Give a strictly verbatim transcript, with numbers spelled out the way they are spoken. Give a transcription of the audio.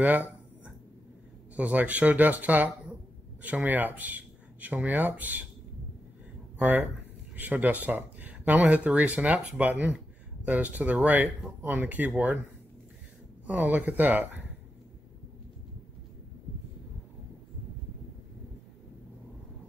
That. So it's like show desktop, show me apps, show me apps. All right, show desktop. Now I'm gonna hit the recent apps button that is to the right on the keyboard. Oh, look at that.